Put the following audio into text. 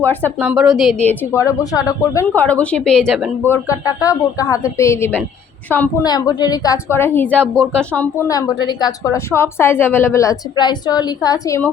WhatsApp নাম্বারও দিয়ে দিয়েছি। ঘরে বসে অর্ডার করবেন, ঘরে বসে পেয়ে যাবেন। বোরকার টাকা বোরকা হাতে পেয়ে দিবেন। সম্পূর্ণ এমব্রয়ডারি কাজ করা হিজাব, বোরকা সম্পূর্ণ এমব্রয়ডারি কাজ করা, সব সাইজ অ্যাভেলেবেল আছে। প্রাইসটাও লেখা আছে। ইমো।